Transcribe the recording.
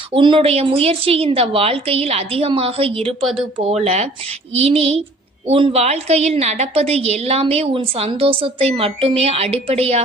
உன்னுடைய முயற்சி இந்த வாழ்க்கையில் அதிகமாக இருப்பது போல இனி உன் வாழ்க்கையில் நடப்பது எல்லாமே உன் சந்தோஷத்தை மட்டுமே அடிப்படையாக.